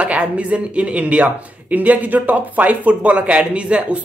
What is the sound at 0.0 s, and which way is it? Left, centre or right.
Speech, right.